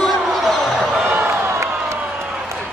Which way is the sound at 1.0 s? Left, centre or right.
Right.